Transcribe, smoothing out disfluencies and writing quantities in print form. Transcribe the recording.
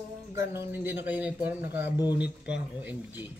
Ganon, hindi naka-uniform, naka-bonnet pa. OMG.